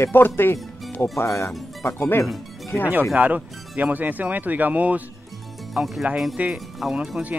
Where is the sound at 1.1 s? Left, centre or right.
Left.